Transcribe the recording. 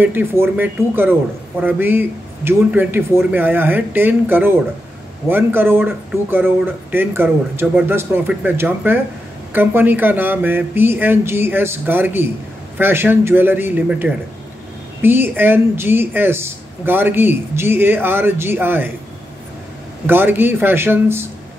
24 में 2 करोड़ और अभी जून 24 में आया है 10 करोड़। 1 करोड़, 2 करोड़, 10 करोड़, ज़बरदस्त प्रॉफिट में जंप है। कंपनी का नाम है PNGS Gargi fashion jewellery limited. PNGS Gargi, GARGI, Gargi fashions.